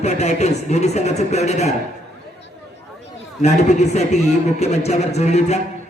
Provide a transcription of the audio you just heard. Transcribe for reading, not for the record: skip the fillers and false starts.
Titans दोन्ही संघाचे कर्णधार नाणेफेकीसाठी मुख्य मंचावर जोडले जा.